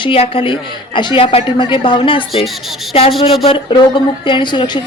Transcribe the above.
अशी या पाठीमागे भावना असते. त्याचबरोबर रोगमुक्ती आणि सुरक्षित.